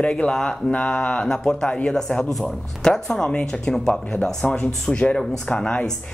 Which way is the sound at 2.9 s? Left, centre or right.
Centre.